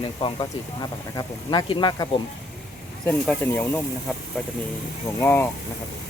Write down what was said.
หนึ่งฟองก็ 45 บาทนะครับผมน่ากินมากครับผม เส้นก็จะเหนียวนุ่มนะครับ ก็จะมีถั่วงอกนะครับ